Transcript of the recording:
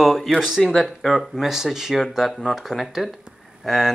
So you're seeing that message here that not connected, and